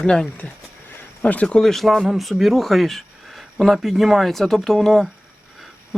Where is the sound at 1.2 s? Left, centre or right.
Left.